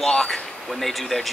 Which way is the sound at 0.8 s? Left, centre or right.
Centre.